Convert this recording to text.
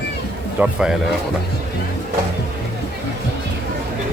จ๊อดแฟร์เลยครับผมนะ